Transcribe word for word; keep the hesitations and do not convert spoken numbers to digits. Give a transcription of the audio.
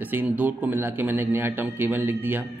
जैसे इन दो को मिला के मैंने एक नया टर्म के वन लिख दिया।